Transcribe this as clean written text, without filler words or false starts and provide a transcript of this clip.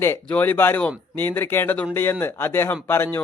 ജോലിഭാരവും നിയന്ത്രിക്കേണ്ടതുണ്ട് എന്ന് അദ്ദേഹം പറഞ്ഞു.